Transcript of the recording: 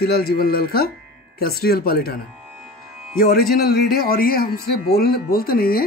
मोतीलाल जीवनलाल का कैस्ट्रियल पालिटाना। ये original read है और ये हमसे बोलते नहीं है।